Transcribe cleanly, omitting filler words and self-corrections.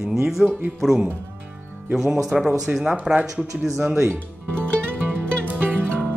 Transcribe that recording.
Nível e prumo. Eu vou mostrar para vocês na prática utilizando aí.